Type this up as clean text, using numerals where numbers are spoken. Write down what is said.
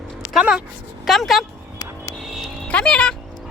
Come on, come, come, come here.